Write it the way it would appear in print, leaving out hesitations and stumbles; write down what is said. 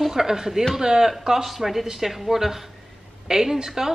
Vroeger een gedeelde kast, maar dit is tegenwoordig Elins kast.